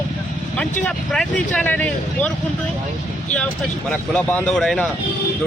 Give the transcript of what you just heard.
మంచిగా ప్రయత్నించాలని కోరుకుంటూ ఈ అవకాశం. మన కుల బాంధవుడైన.